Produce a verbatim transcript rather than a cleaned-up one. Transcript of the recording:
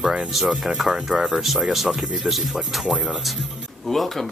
Brian Zook and a car and driver, so I guess that'll keep me busy for like twenty minutes. Welcome.